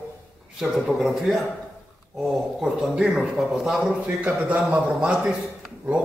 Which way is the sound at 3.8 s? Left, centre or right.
Centre.